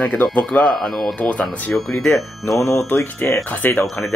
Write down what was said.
ないけど、僕はお父さんの仕送りで、のうのうと生きて、稼いだお金で。